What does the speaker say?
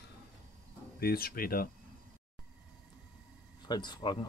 Bis später. Falls Fragen